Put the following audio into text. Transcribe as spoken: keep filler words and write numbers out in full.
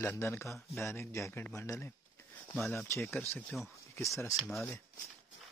London का direct jacket bundle है। माल आप चेक कर सकते हो कि किस तरह से माल है।